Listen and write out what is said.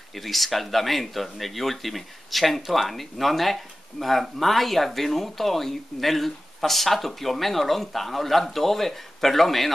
Il riscaldamento negli ultimi 100 anni non è mai avvenuto nel passato più o meno lontano, laddove perlomeno.